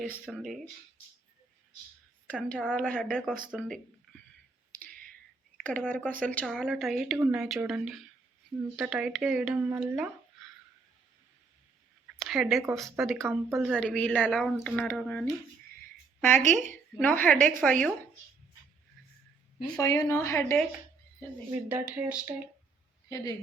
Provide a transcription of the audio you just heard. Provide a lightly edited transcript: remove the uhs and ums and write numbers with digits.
ఇస్తుంది కానీ చాలా హెడేక్ వస్తుంది. ఇక్కడ వరకు అసలు చాలా టైట్గా ఉన్నాయి చూడండి. ఇంత టైట్గా వేయడం వల్ల హెడేక్ వస్తుంది కంపల్సరీ. వీళ్ళు ఎలా ఉంటున్నారో కానీ. Maggie, no headache for you? For you no headache with that hair style? Headache.